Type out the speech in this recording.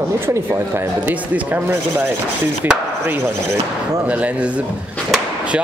Only £25, but this camera is about 250, 300, and the lens is.